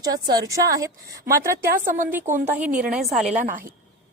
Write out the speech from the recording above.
चर्चा आहेत, मात्र त्यासंबंधी कोणताही निर्णय झालेला नाही.